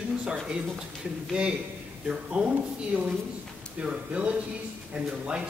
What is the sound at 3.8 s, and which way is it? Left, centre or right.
Speech, centre.